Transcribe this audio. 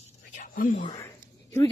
We got one more. Here we go.